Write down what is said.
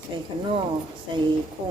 ใส่ขนอใส่โครง